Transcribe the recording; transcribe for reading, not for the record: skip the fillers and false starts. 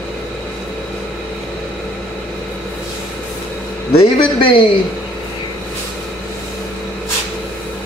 Leave it be.